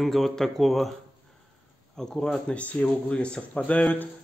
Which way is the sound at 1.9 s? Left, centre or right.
Centre.